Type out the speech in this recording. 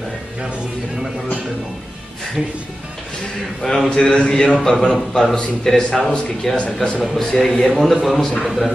Rubia, no me acuerdo el nombre. Bueno, muchas gracias, Guillermo. Para los interesados que quieran acercarse a la poesía de Guillermo, ¿dónde podemos encontrar?